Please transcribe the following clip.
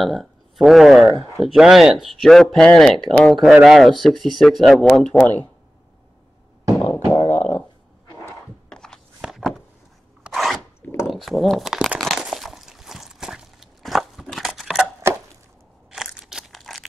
For the Giants, Joe Panik, on-card auto, 66 of 120. On-card auto. Next one up.